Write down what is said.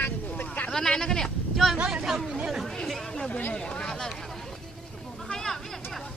រណានៅគ្នាជួយ។